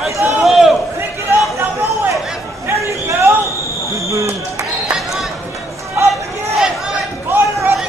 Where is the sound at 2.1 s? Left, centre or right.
Centre.